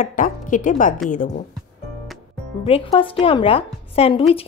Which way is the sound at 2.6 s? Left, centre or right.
Left.